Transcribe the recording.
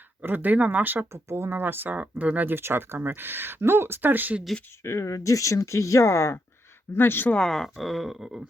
Родина наша поповнилася двома дівчатками. Ну, старші дівчинки я знайшла.